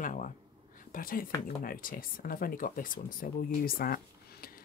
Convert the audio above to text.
Flower, but I don't think you'll notice, and I've only got this one, so we'll use that.